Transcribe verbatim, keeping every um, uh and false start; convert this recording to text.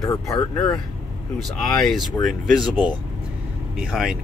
Her partner, whose eyes were invisible behind.